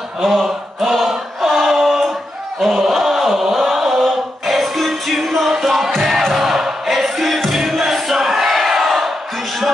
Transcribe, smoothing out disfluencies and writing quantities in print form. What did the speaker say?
Oh, oh, oh, oh, oh, oh. Est-ce que tu m'entends? Est-ce que tu me sens? Touche.